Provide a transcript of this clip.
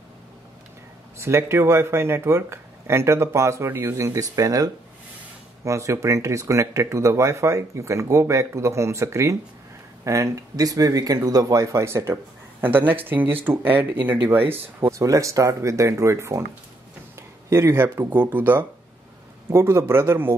Select your Wi-Fi network, enter the password using this panel. Once your printer is connected to the Wi-Fi, you can go back to the home screen, and this way we can do the Wi-Fi setup. And the next thing is to add in a device. So let's start with the Android phone. Here you have to go to the Brother